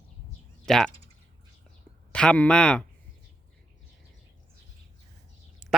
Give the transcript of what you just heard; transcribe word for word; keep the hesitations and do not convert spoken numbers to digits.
จะ ทำมา